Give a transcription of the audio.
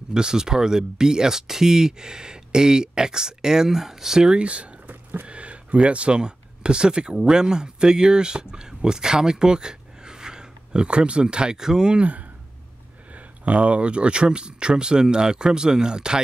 This is part of the BST AXN series. We got some Pacific Rim figures with comic book. The Crimson Tycoon, or Crimson